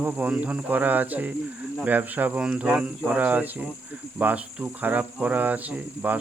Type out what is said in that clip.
বন্ধন করা আছে, ব্যবসা বন্ধন করা আছে, বাস্তু খারাপ করা আছে।